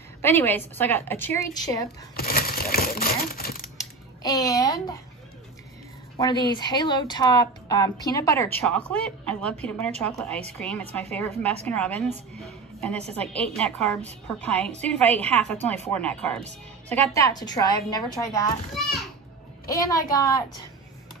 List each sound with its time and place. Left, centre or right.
0.2 s speech: centre
2.1 s crumpling: left
3.7 s a sound: centre
6.1 s a woman's voice: centre
18.8 s children playing: centre
19.7 s speech: centre